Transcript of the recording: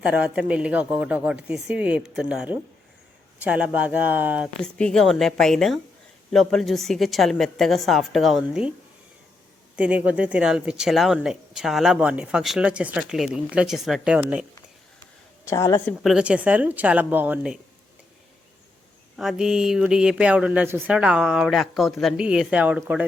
తర్వాత మెల్లిగా ఒక్కొక్కటి ఒక్కొక్కటి తీసి వేపుతున్నారు. చాలా బాగా క్రిస్పీగా ఉన్నాయి పైన, లోపల జ్యూసీగా చాలా మెత్తగా సాఫ్ట్గా ఉంది. తినే కొద్దీ తినాలనిపించేలా ఉన్నాయి. చాలా బాగున్నాయి. ఫంక్షన్లో చేసినట్టు లేదు, ఇంట్లో చేసినట్టే ఉన్నాయి. చాలా సింపుల్గా చేశారు, చాలా బాగున్నాయి. అది ఈవిడ ఏపీ ఆవిడ ఉన్నారు చూసారు, ఆవిడ అక్క అవుతుందండి. ఏసే ఆవిడ కూడా.